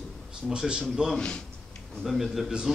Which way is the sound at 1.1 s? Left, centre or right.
Left.